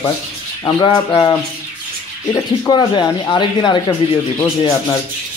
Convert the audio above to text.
আমরা এটা ঠিক করা যায়। আমি আরেকদিন আরেকটা ভিডিও দিব যে আপনার।